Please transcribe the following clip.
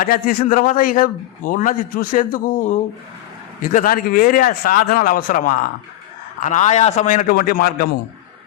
తీసిన తర్వాత ఇక ఉన్నది చూసేందుకు ఇక దానికి వేరే సాధనలు అవసరమా? అనాయాసమైనటువంటి మార్గము.